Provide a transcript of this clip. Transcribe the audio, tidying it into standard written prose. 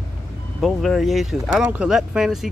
Both variations. I don't collect fantasy